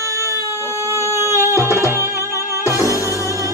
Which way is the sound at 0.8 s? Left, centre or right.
Right.